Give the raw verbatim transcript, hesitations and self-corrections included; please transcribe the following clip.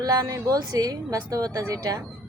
আমি বলছি বাস্তবতা যেটা।